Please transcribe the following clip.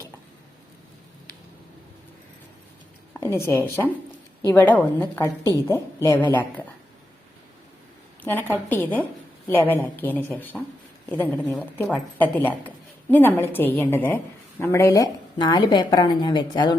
അതിനുശേഷം ഇവിടെ ഒന്ന് കട്ട് ചെയ്ത് ലെവലാക്കുക. ഇങ്ങനെ കട്ട് ചെയ്ത് ലെവലാക്കിയതിന് ശേഷം ഇതിങ്ങോട്ട് നിവർത്തി വട്ടത്തിലാക്കുക. ഇനി നമ്മൾ ചെയ്യേണ്ടത്, നമ്മുടെ കയ്യിൽ 4 പേപ്പറാണ് ഞാൻ വെച്ചത്. അതുകൊണ്ട്.